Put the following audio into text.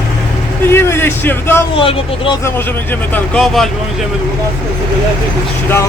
Widzimy gdzieś się w domu albo po drodze może będziemy tankować, bo będziemy 12 sobie lecieć, więc przydało.